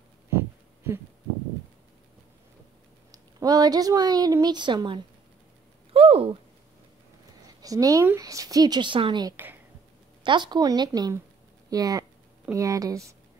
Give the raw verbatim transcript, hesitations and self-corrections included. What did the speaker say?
Well, I just wanted you to meet someone. Who? His name is Future Sonic. That's a cool nickname. Yeah, yeah, it is.